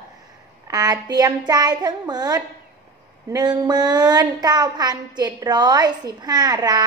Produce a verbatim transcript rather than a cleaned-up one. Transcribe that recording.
อ่าเตรียมจ่ายทั้งหมด หนึ่งหมื่นเก้าพันเจ็ดร้อยสิบห้าร